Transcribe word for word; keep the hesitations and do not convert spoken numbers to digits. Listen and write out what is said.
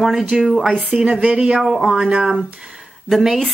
Want to do, I seen a video on um, the Mason.